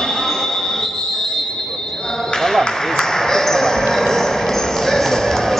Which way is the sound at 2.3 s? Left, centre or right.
Centre.